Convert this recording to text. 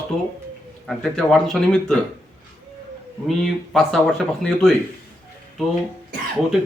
असतो आणि त्याच्या वाढदिवसानिमित्त मी 5-6 वर्षापासून येतोय. तो बहुतेक.